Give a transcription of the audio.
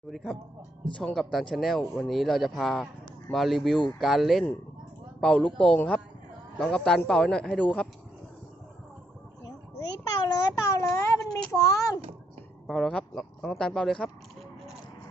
สวัสดีครับ ช่องกัปตันชาแนลวันนี้เราจะพามารีวิวการเล่นเป่าลูกโป่งครับ น้องกัปตันเป่าให้หน่อยให้ดูครับ เฮ้ยเป่าเลยเป่าเลยมันมีฟอง เป่าแล้วครับน้องกัปตันเป่าเลยครับ